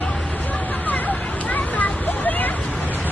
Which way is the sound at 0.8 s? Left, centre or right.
Left.